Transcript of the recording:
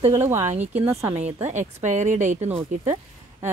വിത്തുകൾ വാങ്ങിക്കുന്ന സമയത്ത് എക്സ്പയറി ഡേറ്റ് നോക്കിയിട്ട്.